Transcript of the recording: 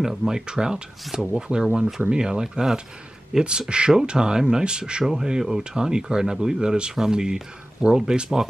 Of Mike Trout. It's a Wolflair one for me. I like that. It's Showtime. Nice Shohei Ohtani card, and I believe that is from the World Baseball